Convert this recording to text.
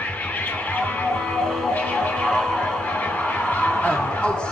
En als